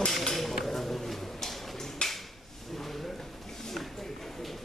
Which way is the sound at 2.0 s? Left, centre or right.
Left.